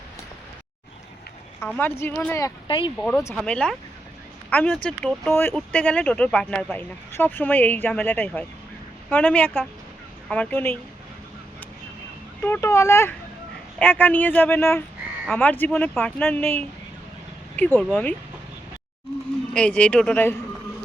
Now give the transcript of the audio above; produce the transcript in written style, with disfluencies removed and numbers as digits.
আমার জীবনের একটাই বড় ঝামেলা, আমি হচ্ছে টোটোয় উঠতে গেলে টোটোর পার্টনার পাই না। সব সময় এই ঝামেলাটাই হয়, কারণ আমি একা, আমার কেউ নেই। টোটোওয়ালা একা নিয়ে যাবে না, আমার জীবনে পার্টনার নেই, কি করব আমি? এই যে এই টোটোটাই।